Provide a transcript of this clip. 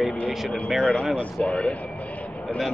Aviation in Merritt Island, Florida. And then